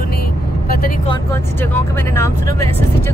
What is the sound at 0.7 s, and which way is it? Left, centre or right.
Vehicle, left.